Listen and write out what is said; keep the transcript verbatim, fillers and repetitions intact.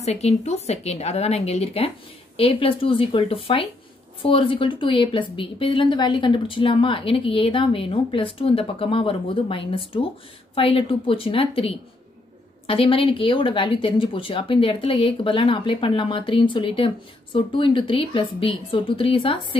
Second to second. அதை தான் நான் இங்கே எழுதியிருக்கேன். A plus two is equal to five, four is equal to two A plus B. இப்போ இதுல இருந்து வேல்யூ கண்டுபிடிச்சிடலாமா? எனக்கு ஏ தான் வேணும். பிளஸ் டூ இந்த பக்கமாக வரும்போது மைனஸ் டூ, ஃபைவ்ல டூ போச்சுன்னா த்ரீ. அதே மாதிரி எனக்கு ஏவோட வேல்யூ தெரிஞ்சு போச்சு. அப்போ இந்த இடத்துல ஏக்கு பதிலாக நான் அப்ளை பண்ணலாமா த்ரீன்னு சொல்லிட்டு? So two into three plus B. So two three is.